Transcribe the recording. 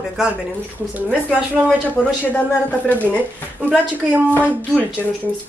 Galbene, nu știu cum se numesc. Eu aș fi luat numai cea pe roșie, dar n-arată prea bine. Îmi place că e mai dulce, nu știu, mi se